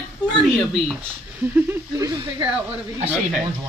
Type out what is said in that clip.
40 of each. You can figure out what of each. I see an orange one.